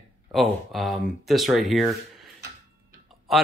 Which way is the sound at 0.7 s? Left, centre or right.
Centre.